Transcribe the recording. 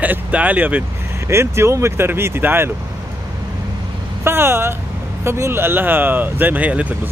قالت تعالي يا بنتي، انت وأمك تربيتي، تعالوا. فبيقول، قال لها زي ما هي قالت لك.